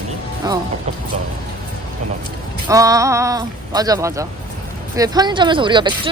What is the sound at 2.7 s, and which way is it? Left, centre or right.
Speech, centre.